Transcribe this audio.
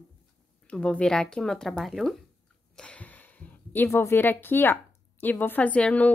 Vou virar aqui o meu trabalho. E vou vir aqui, ó, e vou fazer no